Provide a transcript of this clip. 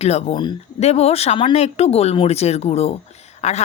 লবণ, দেব সামান্য একটু গোলমরিচের গুঁড়ো আর।